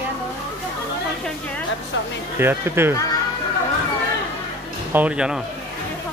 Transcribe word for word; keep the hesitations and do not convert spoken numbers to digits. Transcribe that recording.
Thì từ từ. Hâu đi cho nó.